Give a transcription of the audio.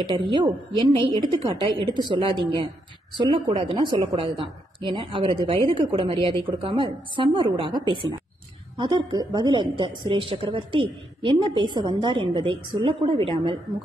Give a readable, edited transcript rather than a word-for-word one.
செக்ரட்டரியோ என்னை எடுத்துக்காட்டாய் எடுத்து சொல்லாதீங்க, சொல்லக்கூடாதுன்னா சொல்லக்கூடாதுதான் என அவரது வயதுக்கு கூட மரியாதை கொடுக்காமல் செம்ம ரூடாக பேசினார். அதற்கு பதிலளித்த சுரேஷ் சக்கரவர்த்தி என்ன பேச வந்தார் என்பதை சொல்லக்கூட விடாமல்.